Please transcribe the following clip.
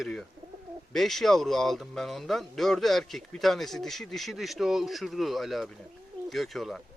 Veriyor. 5 yavru aldım ben ondan. 4'ü erkek. Bir tanesi dişi. Dişi de işte o uçurdu Ali abinin. Gök olan.